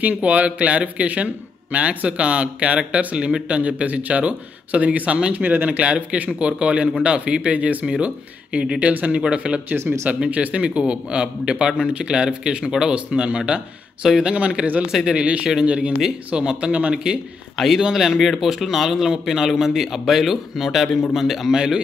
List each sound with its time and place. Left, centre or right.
0.2 s a man's voice: right
5.4 s speech: right
5.7 s a man's voice: right
7.8 s a man's voice: centre
9.8 s speech: right
10.2 s a man's voice: right
14.0 s speech: centre
14.3 s a man's voice: right
14.9 s speech: centre
15.1 s a man's voice: right
16.9 s speech: centre
17.6 s speech: centre